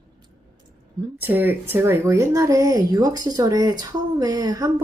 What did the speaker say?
제가 이거 옛날에 유학 시절에 처음에 한